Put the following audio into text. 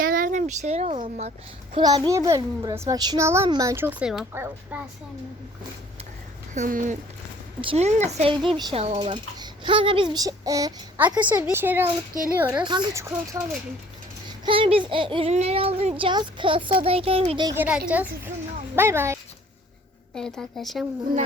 Yerlerden bir şeyler alalım bak. Kurabiye bölümü burası. Bak şunu alalım, ben çok seviyorum. Ay, ben sevmiyorum. İkimizin de sevdiği bir şey alalım. Kanka biz bir şey, arkadaşlar bir şeyler alıp geliyoruz. Kanka çikolata alalım. Kanka biz ürünleri alacağız. Kasadayken videoyu geri açacağız. Bay bay. Evet arkadaşlar bunlar.